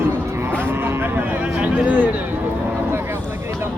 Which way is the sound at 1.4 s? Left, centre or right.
Right.